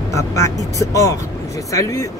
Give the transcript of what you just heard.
Papa It's Or, je salue.